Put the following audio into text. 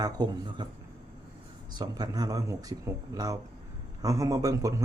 คมนะครับ 2566 ลาว เฮามาเบิ่งผลหว